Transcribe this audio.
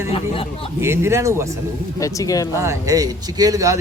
ఏందిరా నువ్వు అసలు? హెచ్కేలు. హెచ్కేలు కాదు.